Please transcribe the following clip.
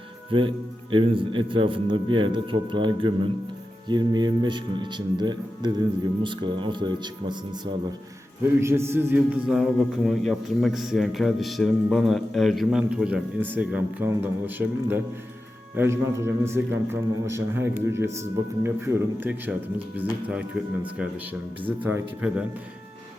Ve evinizin etrafında bir yerde toprağa gömün. 20-25 gün içinde dediğiniz gibi muskaların ortaya çıkmasını sağlar. Ve ücretsiz yıldızname bakımı yaptırmak isteyen kardeşlerim bana Ercüment Hocam Instagram kanalından ulaşabilirler. Ercüment Hocam Instagram kanalına ulaşan herkese ücretsiz bakım yapıyorum. Tek şartımız bizi takip etmeniz kardeşlerim. Bizi takip eden